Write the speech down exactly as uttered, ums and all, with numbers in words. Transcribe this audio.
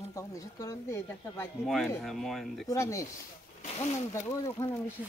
তখন নিষেধ করেন যে এই ডাক্তার বাইরে ময়ন, হ্যাঁ ময়ন তোরা নেস অন্যান্য জায়গায় ওই ওখানে বেশি।